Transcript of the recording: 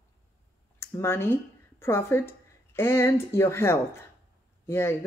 Money, profit, and your health. Yeah, you're